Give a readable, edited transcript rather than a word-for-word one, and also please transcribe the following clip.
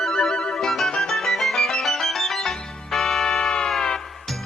(no speech)